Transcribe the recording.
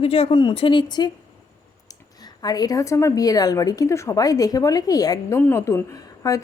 কিছু এখন মুছে নিচ্ছি। আর এটা হচ্ছে আমার বিয়ের আলমারি, কিন্তু সবাই দেখে বলে কি একদম নতুন, হয়তো।